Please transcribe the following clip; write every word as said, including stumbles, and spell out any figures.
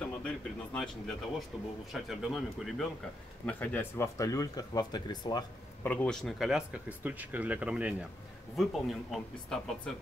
Эта модель предназначена для того, чтобы улучшать эргономику ребенка, находясь в автолюльках, в автокреслах, прогулочных колясках и стульчиках для кормления. Выполнен он из ста процентов.